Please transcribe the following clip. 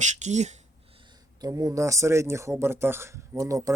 Важкі, тому на середніх обертах воно.